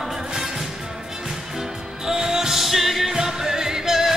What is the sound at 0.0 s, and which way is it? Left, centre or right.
Music, centre.